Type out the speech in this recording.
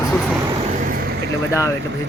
શું શું, એટલે બધા આવે એટલે પછી.